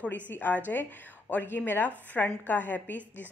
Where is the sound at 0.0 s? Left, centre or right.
Left.